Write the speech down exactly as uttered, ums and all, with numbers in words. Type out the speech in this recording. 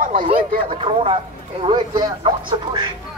Finally worked out the corner. He worked out not to push.